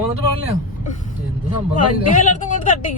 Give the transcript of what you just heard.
വന്നിട്ട് പാടില്ല, എന്ത് സംഭവം? വണ്ടി എല്ലായിടത്തും കൊണ്ട് തട്ടി.